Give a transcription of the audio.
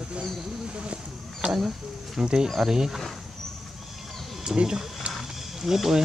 ខាត់អញ ទេអត់ទេ នេះចុះ នេះបុយ។